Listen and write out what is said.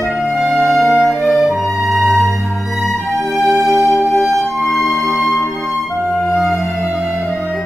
(no speech)